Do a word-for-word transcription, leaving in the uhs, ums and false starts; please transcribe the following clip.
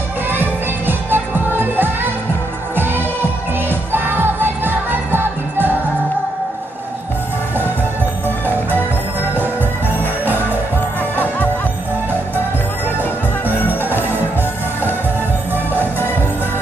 Dancing in the moonlight, take me down like I'm a domino.